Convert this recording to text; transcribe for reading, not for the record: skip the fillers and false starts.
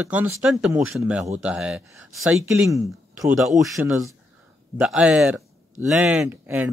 Constant motion में होता है, cycling through the oceans, the air, land and।